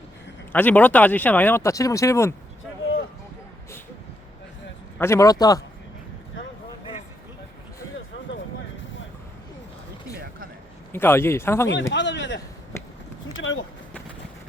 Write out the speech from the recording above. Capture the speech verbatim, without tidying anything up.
아직 멀었다. 아직 시간 많이 남았다. 칠 분 칠 분. 아직 멀었다. 이 팀에 약하네. 그러니까 이게 상성이 있네. 받아줘야 돼. 숨지 말고.